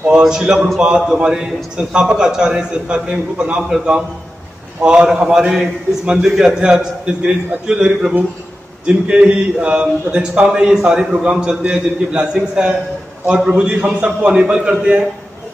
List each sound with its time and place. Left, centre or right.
0.2 s a man's voice: centre
4.8 s a man's voice: centre
8.8 s a sound: centre
10.1 s a man's voice: centre